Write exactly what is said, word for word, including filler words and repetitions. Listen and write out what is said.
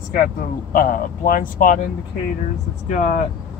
It's got the uh, blind spot indicators. It's got